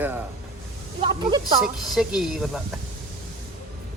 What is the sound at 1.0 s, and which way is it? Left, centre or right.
Speech, centre.